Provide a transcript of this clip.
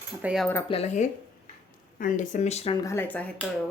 आता यावर आपल्याला हे अंड्याचं मिश्रण घालायचं आहे तव्यावर.